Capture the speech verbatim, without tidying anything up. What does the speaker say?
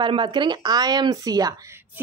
बारे में बात करेंगे। I am Siya.